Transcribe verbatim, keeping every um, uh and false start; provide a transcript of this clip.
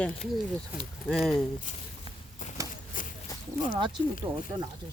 이래 사니까. 예. 오늘 아침에 또 어떤 아저씨.